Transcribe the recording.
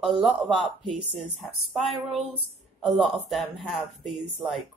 A lot of art pieces have spirals. A lot of them have these like